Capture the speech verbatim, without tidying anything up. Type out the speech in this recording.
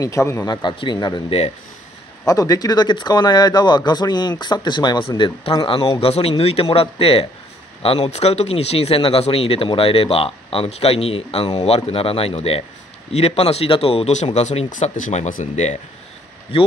にキャブの中綺麗になるんで、あとできるだけ使わない間はガソリン腐ってしまいますんで、たあのガソリン抜いてもらって、あの使う時に新鮮なガソリン入れてもらえれば、あの機械にあの悪くならないので、入れっぱなしだとどうしてもガソリン腐ってしまいますんで。